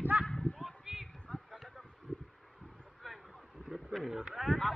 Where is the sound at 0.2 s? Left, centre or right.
Left.